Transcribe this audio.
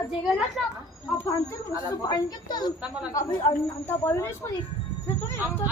దిగనట్లా ఆ పంతులు మస్తు పైకి ఎక్కుతారు. అవి అంత భయం వేసుకొని.